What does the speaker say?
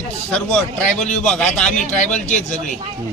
सर्व ट्रायबल विभाग, आता आम्ही ट्रायबलचेच सगळे.